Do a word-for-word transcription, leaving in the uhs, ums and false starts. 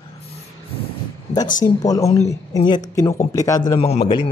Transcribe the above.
That's simple only. And yet, kinukomplikado ng mga magaling.